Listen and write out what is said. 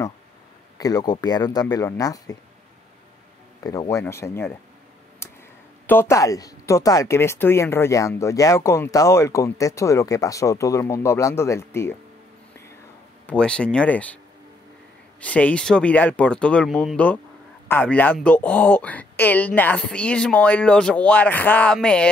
Que lo copiaron también los nazis. Pero bueno, señores. Total, total, que me estoy enrollando. Ya he contado el contexto de lo que pasó. Todo el mundo hablando del tío. Pues, señores, se hizo viral por todo el mundo hablando, ¡oh, el nazismo en los Warhammer!